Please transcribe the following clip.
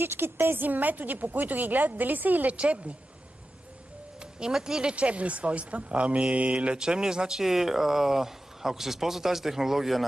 Всички тези методи, по които ги гледат, дали са и лечебни? Имат ли лечебни свойства? Ами, лечебни, значи, ако се използва тази технология на